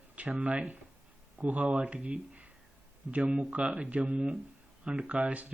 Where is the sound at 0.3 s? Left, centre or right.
Right.